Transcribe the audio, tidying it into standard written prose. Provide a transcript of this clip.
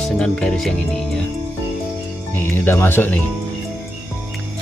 Dengan garis yang ini ya. Nih, ini udah masuk nih.